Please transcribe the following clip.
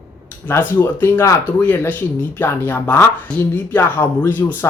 လာစီယိုအသင်းကသူတို့ရဲ့လက်ရှိနည်းပြနေရာမှာရင်နည်းပြဟောင်းမူရီဇိုဆာ